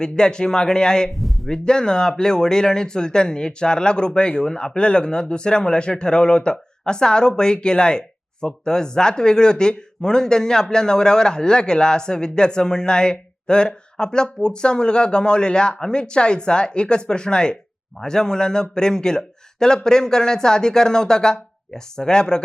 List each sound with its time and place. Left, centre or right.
0.0 s speech: centre